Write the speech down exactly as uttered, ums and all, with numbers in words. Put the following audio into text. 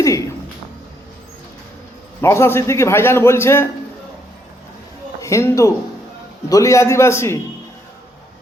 নওশাদ সিদ্দিকী ভাইজান বলছে, হিন্দু, দলিত, আদিবাসী।